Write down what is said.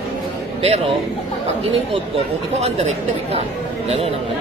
Pero, pag in-encode ko, kung ikaw ang direct, direct ka. Ganun ang ano.